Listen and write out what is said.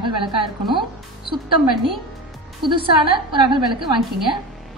அகல் விளக்காக இருக்கணும். சுத்தம் பண்ணி புதுசான ஒரு அகல் விளக்கு வாங்கிக்கிங்க.